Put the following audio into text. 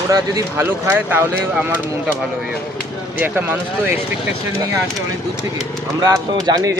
ওরা যদি ভালো খায় তাহলে আমার মনটা ভালো হয়ে যাবে। যে একটা মানুষ তো এক্সপেকটেশন নিয়ে আসে অনেক দূর থেকে। আমরা তো জানি।